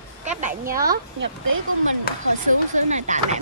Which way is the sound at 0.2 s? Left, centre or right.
Right.